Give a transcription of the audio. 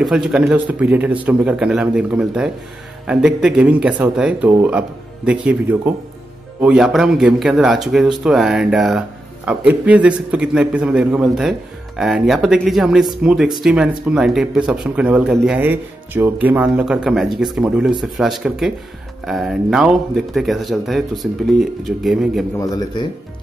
Default जो colonel है उसको paediated storm breaker colonel हमें देखने को मिलता है। एंड देखते हैं गेमिंग कैसा होता है, तो आप देखिए वीडियो को। तो यहाँ पर हम गेम के अंदर आ चुके हैं दोस्तों। एंड आप FPS देख सकते हो कितना FPS हमें देखने को मिलता है। एंड यहाँ पर देख लीजिए हमने smooth extreme and smooth 90 FPS option को इनेबल कर लिया है, जो गेम अनलॉकर का मैजिक इसके मॉड्यूल है उसे फ्लैश करके। एंड now देखते हैं कैसा चलता है। तो सिंपली जो गेम है गेम का मजा लेते हैं।